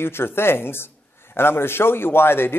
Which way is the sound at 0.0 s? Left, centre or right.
Left.